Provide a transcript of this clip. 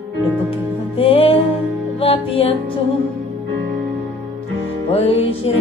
Dopo che aveva pianto, poi si.